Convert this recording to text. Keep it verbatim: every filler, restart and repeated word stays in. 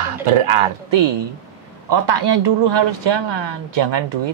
Berarti otaknya dulu harus jalan, jangan duit.